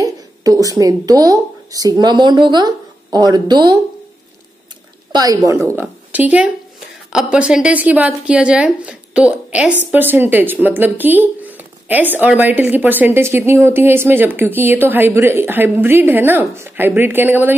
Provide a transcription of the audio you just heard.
तो उसमें 2 sigma bond होगा और 2 पाई बॉन्ड होगा। ठीक है, अब परसेंटेज की बात किया जाए तो एस परसेंटेज मतलब कि एस ऑर्बिटल की परसेंटेज कितनी होती है इसमें, जब क्योंकि ये तो हाइब्रिड है ना, हाइब्रिड कहने का मतलब।